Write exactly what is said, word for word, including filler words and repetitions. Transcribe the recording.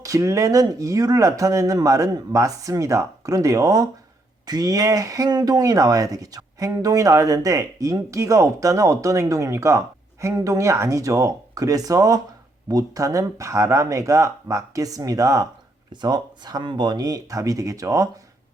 길래는 이유를 나타내는 말은 맞습니다. 그런데요, 뒤에 행동이 나와야 되겠죠. 행동이 나와야 되는데 인기가 없다는 어떤 행동입니까? 행동이 아니죠. 그래서 못하는 바람에가 맞겠습니다. 그래서 삼 번이 답이 되겠죠.